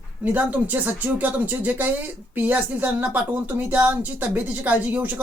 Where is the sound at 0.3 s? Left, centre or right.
Centre.